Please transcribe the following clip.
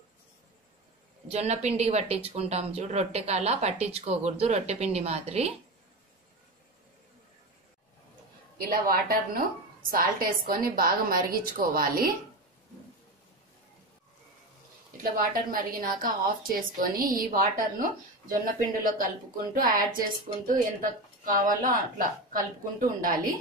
జొన్న పిండికి పట్టించుకుంటాం చూడు, రొట్టె కాల పట్టించుకోకూడదు, రొట్టె పిండి మాదిరి. ఇలా వాటర్ను సాల్ట్ వేసుకొని బాగా మరిగించుకోవాలి. ఇట్లా వాటర్ మరిగినాక ఆఫ్ చేసుకొని ఈ వాటర్ను జొన్న పిండిలో కలుపుకుంటూ యాడ్ చేసుకుంటూ ఎంత కావాలో అట్లా కలుపుకుంటూ ఉండాలి.